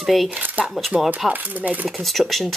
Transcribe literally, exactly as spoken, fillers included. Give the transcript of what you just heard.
To be that much more, apart from the, maybe the construction.